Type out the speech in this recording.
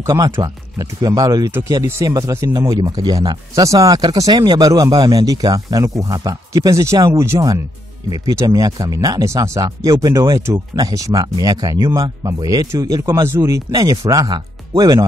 Kukamatwa na tukio ambalo lilitokea Disemba 31 mwaka jana. Sasa katika sehemu ya barua ambayo ameandika, na nukuu hapa: kipenzi changu Joan, imepita miaka 8 sasa ya upendo wetu na heshima. Miaka ya nyuma mambo yetu yalikuwa mazuri na yenye furaha. Wewe na